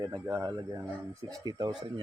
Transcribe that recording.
Naghahalaga ng 60,000.